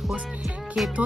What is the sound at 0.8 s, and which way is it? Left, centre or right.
Music, centre.